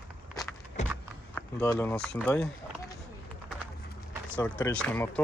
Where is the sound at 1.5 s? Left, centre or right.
Centre.